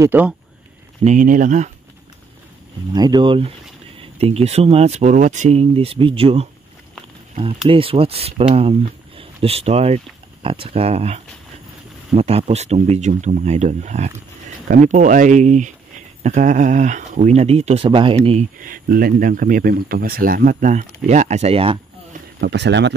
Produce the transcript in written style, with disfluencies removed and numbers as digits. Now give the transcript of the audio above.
Ito, hinahinay lang ha. Mga idol, thank you so much for watching this video. Please watch from the start at saka matapos itong video to, mga idol. At kami po ay naka-uwi na dito sa bahay ni Lola Indang. Kami ay magpapasalamat na. Ya, asaya. Magpasalamat.